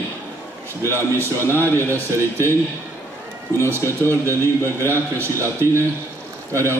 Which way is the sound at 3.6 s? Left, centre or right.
Right.